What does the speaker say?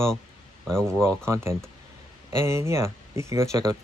Well, my overall content. And yeah, you can go check out